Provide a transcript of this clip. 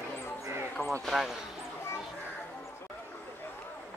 Cómo traga.